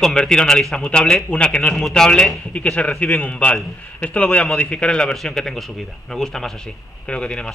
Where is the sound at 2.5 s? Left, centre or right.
Left.